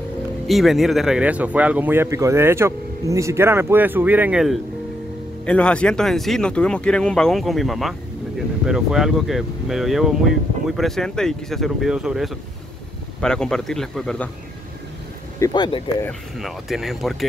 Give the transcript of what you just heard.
Y venir de regreso fue algo muy épico. De hecho, ni siquiera me pude subir en los asientos en sí. Nos tuvimos que ir en un vagón con mi mamá, ¿me entienden? Pero fue algo que me lo llevo muy, muy presente y quise hacer un video sobre eso para compartirles, pues, ¿verdad? Y pues de que no tienen por qué.